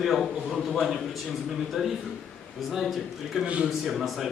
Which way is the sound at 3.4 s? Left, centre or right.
Right.